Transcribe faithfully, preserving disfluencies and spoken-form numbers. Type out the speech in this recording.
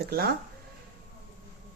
எடுத்துக்கலாம்.